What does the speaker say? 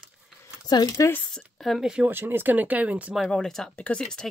So this, if you're watching, is going to go into my Roll It Up because it's